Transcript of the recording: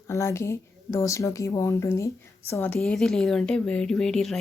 అలాగే దోశలోకి బాగుంటుంది. సో అది ఏది లేదు అంటే వేడి వేడి.